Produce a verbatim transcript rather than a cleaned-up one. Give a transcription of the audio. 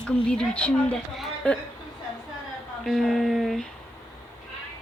Bir biçimde. Ö- Hmm.